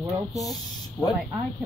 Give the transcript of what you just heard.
Whirlpool. What? My eye kept.